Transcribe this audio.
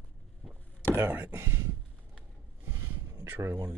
All right. Try one of